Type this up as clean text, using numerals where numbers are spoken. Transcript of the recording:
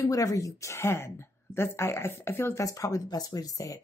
Whatever you can. I feel like that's probably the best way to say it.